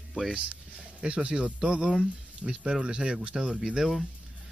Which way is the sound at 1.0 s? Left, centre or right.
Right.